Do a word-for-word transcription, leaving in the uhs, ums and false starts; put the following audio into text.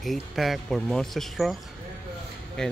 eight pack for Monster Truck. And